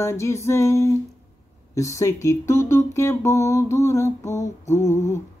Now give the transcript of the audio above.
Dizer, eu sei que tudo que é bom dura pouco.